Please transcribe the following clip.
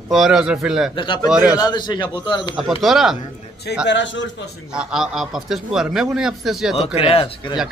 Ωραίος ρε φίλε. 15 αγελάδες έχει από τώρα το Από τώρα; Σε έχει περάσει όλους πάνω. Από αυτές που αρμέγουν ή από αυτές για το κρέας; Κρέας. Για